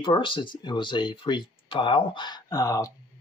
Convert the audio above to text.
It was a free file.